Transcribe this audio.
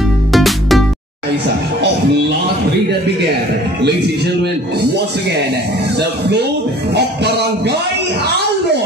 Of La Trinidad Benguet. Ladies and gentlemen, once again, the float of Barangay Alo.